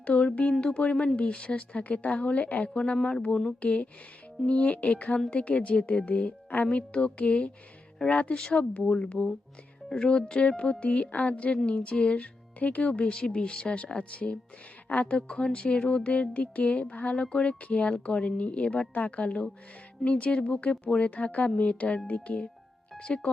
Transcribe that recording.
তোর বিন্দু পরিমাণ বিশ্বাস থাকে তাহলে এখন আমার বনুকে নিয়ে এখান থেকে যেতে দে। আমি তোকে রাতে সব বলবো। রৌদ্রের প্রতি আদ্রের নিজের থেকেও বেশি বিশ্বাস আছে। এতক্ষণ সে রোদের দিকে ভালো করে খেয়াল করেনি, এবার তাকালো নিজের বুকে পড়ে থাকা মেয়েটার দিকে। সে।